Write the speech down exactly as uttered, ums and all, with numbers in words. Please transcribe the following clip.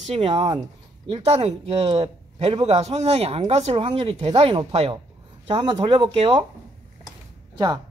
있으면 일단은 그 밸브가 손상이 안 갔을 확률이 대단히 높아요. 자, 한번 돌려볼게요. 자.